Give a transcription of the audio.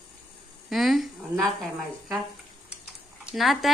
हम्म? नात आहे माझी का? नात.